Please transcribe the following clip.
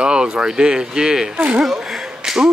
Dogs right there, yeah. Ooh.